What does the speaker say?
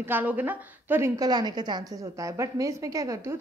निकालोगे ना तो रिंकल आने का चांसेस होता है। बट मैं इसमें क्या करती हूँ,